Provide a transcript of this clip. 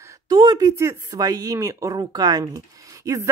Топите своими руками.